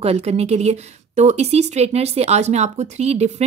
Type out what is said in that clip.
Curl करने के लिए। तो इसी स्ट्रेटनर से आज मैं आपको 3 डिफरेंट